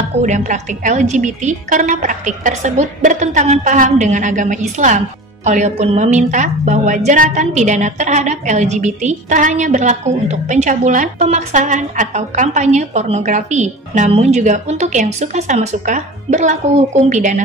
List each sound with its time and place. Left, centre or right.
0.2 s a woman's voice: right